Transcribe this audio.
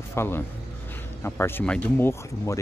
Falando. Na parte mais do morro, eu morei.